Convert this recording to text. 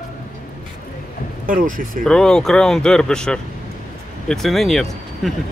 Хороший сервис. Royal Crown Derbyshire. И цены нет.